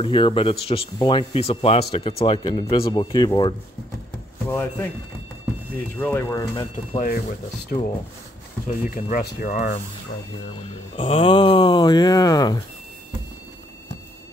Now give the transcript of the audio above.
Here, but it's just blank piece of plastic. It's like an invisible keyboard. Well, I think these really were meant to play with a stool, so you can rest your arm right here when you're playing. Oh, yeah.